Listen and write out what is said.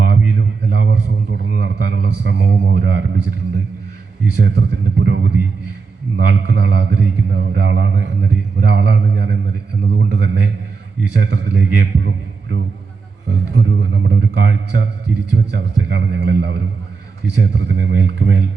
ഭാവിയിലും എല്ലാ വർഷവും തുടർന്ന് നടത്താനുള്ള ശ്രമവും അവർ ആരംഭിച്ചിട്ടുണ്ട്. ഈ ക്ഷേത്രത്തിന്റെ പുരോഗതി നാൾക്ക് നാൾ ആഗ്രഹിക്കുന്ന ഒരാളാണ് ഞാൻ എന്നതുകൊണ്ട് തന്നെ ഈ ക്ഷേത്രത്തിലേക്ക് എപ്പോഴും ഒരു നമ്മുടെ ഒരു കാഴ്ച തിരിച്ചു വെച്ച അവസ്ഥയിലാണ് ഞങ്ങളെല്ലാവരും. ഈ ക്ഷേത്രത്തിന് മേൽക്കുമേൽ.